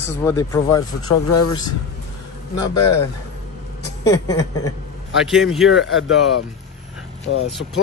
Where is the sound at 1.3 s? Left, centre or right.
Left.